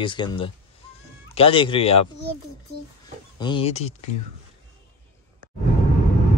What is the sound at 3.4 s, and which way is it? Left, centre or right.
Speech, centre.